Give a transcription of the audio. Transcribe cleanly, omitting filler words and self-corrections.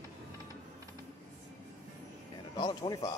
And $1.25.